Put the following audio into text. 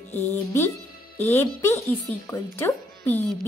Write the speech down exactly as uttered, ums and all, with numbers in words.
A B, A P is equal to P B.